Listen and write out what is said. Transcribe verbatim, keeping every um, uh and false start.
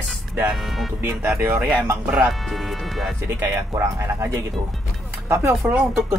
Dan untuk di interiornya emang berat jadi gitu guys, jadi kayak kurang enak aja gitu. Tapi overall untuk.